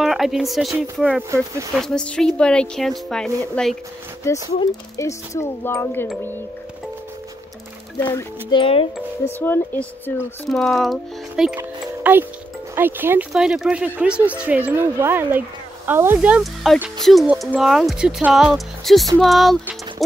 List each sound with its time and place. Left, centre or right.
0.0 s speech: centre
1.3 s speech: centre
1.8 s speech: centre
8.0 s speech: centre
9.2 s speech: centre